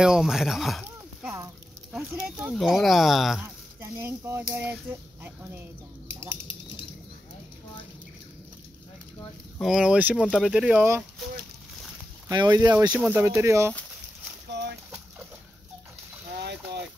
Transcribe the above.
よ、お前らは。そうか、忘れとった。ほら。じゃあ年功序列。はい、お姉ちゃんから。ほら、美味しいもん食べてるよ。はい、おいでや、美味しいもん食べてるよ。はい、来い。